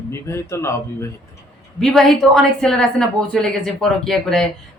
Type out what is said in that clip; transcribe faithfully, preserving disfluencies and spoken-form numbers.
বিবাহিত না অবিবাহিত? বিবাহিত অনেক ছেলেরা আছে না, বউ চলে গেছে পরকিয়া করে।